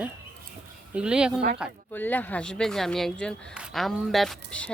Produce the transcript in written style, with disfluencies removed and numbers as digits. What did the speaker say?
এগুলোই এখন মা কাট বললে হাসবে যে আমি একজন আম ব্যবসায়ী।